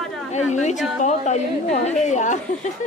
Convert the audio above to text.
Yus tsis paub tau yus muaj xwb yom.